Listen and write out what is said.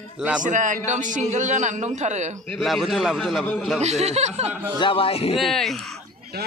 बिसोरा एकदम सिंगोल जानानै दंथारो। लाबोदो लाबोदो लाबोदो लाबोदो जाबाय। नै।